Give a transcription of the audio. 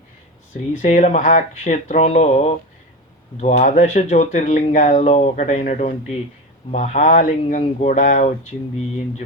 శ్రీశైల మహాక్షేత్రంలో ద్వాదశ జ్యోతిర్లింగాల్లో ఒకటైనటువంటి మహాలింగం కూడా వచ్చింది అని.